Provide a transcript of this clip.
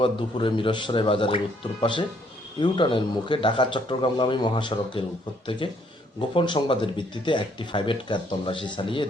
দুপুরে মিরসরাই বাজারের উত্তর পাশে ইউটার্নের মুখে ঢাকা চট্টগ্রামগামী মহাসড়কের উপর থেকে গোপন সংবাদের ভিত্তিতে একটি প্রাইভেট কার তল্লাশি চালিয়ে।